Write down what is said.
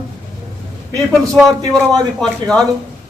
Peoples war తీవ్రవాది party కాదు.